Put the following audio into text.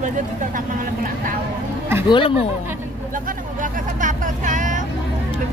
Aja juga sama ulang tahun. Nggo lemu. Lah kan udah ke status kae.